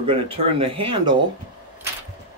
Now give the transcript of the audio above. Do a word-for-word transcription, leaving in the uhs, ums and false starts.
We're gonna turn the handle.